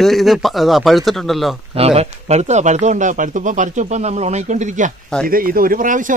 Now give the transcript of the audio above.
ഇത് പഴുത്തിട്ടുണ്ടല്ലോ. പഴുത്തമുണ്ട്. പഴുത്തപ്പം പറിച്ചിപ്പം നമ്മൾ ഉണങ്ങിക്കൊണ്ടിരിക്കുക. ഇത് ഒരു പ്രാവശ്യം.